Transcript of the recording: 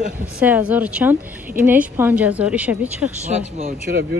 3000 чанд, инаиш 5000. Иша би чӣ хушрӯ.